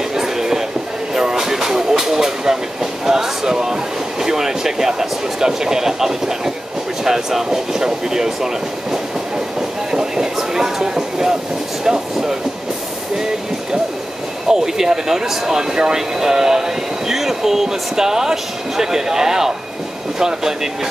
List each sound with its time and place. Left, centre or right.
0.1 s a sound: centre
1.1 s train: centre
7.1 s speech: centre
9.8 s a sound: centre
11.8 s train: centre
14.5 s speech: centre